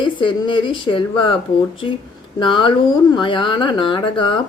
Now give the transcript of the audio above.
செந்நெறி செல்வா போற்றி. நாளூர் மயான நாடகா.